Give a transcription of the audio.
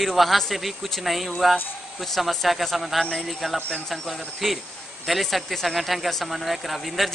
फिर वहाँ से भी कुछ नहीं हुआ, कुछ समस्या का समाधान नहीं निकला पेंशन को लेकर। तो फिर दलित शक्ति संगठन के समन्वयक रविंदर।